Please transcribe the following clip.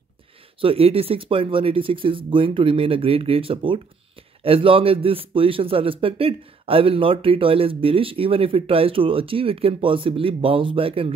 So 86.186 is going to remain a great, great support. As long as these positions are respected, I will not treat oil as bearish. Even if it tries to achieve, it can possibly bounce back and